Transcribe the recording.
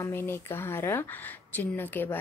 मैंने कहा र चिन्ह के बारे।